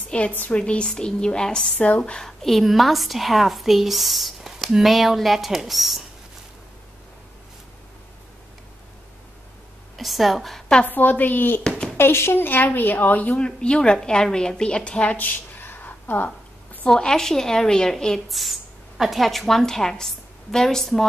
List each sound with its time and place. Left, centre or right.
0.1 s a woman's voice: left
2.2 s a woman's voice: centre
9.9 s a woman's voice: centre
10.9 s a woman's voice: left
13.4 s speech: centre
15.1 s a sound: left
16.8 s a woman's voice: centre